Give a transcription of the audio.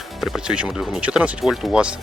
При працюючому двигуні 14 вольт у вас.